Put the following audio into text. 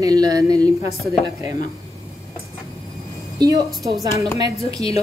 Nell'impasto della crema. Io sto usando mezzo chilo.